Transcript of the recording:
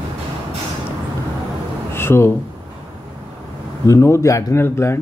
So we know the adrenal gland.